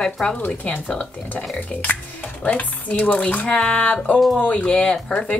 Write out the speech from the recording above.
I probably can fill up the entire case. Let's see what we have. Oh yeah, perfect.